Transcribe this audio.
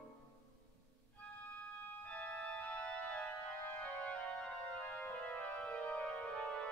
(no speech)